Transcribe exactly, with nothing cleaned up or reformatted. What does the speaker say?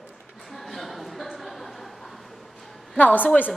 那老师为什么？